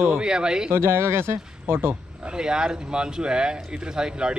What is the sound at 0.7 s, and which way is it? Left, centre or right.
Speech, right.